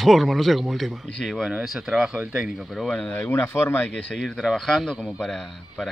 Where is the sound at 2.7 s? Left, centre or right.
Centre.